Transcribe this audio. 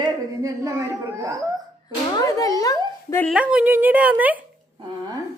കുഞ്ഞെല്ലാം വാരി കൊടുക്കുക. ആ, ഇതെല്ലാം കുഞ്ഞുഞ്ഞിടെ ആന്നേ. ആ.